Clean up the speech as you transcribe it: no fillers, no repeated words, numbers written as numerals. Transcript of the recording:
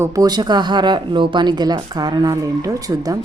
పోషకాహార లోపానికి గల కారణాలు ఏంటో చూద్దాం.